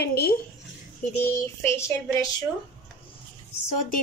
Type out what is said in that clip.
అండి, ఇది facial brush. So దీని